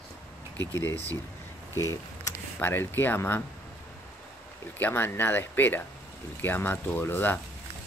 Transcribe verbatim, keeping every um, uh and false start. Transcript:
¿Qué quiere decir? Que para el que ama, el que ama nada espera, el que ama todo lo da.